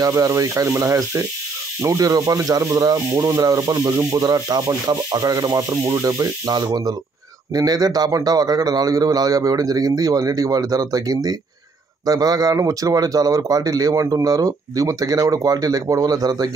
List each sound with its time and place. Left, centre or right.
0.0 s speech: right
5.9 s speech: right